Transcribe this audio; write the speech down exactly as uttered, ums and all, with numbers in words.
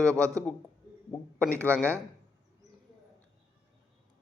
பார்த்து book book பண்ணிக்கலாங்க.